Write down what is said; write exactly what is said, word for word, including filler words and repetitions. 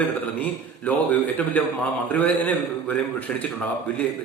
കിട്ടത്തില്ല. നീ ലോ ഏറ്റവും വലിയ മ- മന്ത്രിയെ വരെ ക്ഷണിച്ചിട്ടുണ്ടാകാം, വലിയ.